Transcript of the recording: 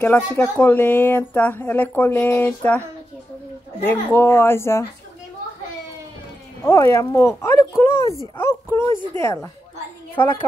Que ela fica colenta, ela é colenta, dengosa. Oi, amor. Olha o close dela. Fala com a